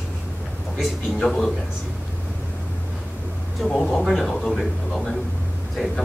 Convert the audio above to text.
我幾時變咗保育人士？即係我講緊由頭到尾，唔係講緊即係今。